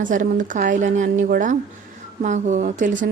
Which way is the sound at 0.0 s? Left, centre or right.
Right.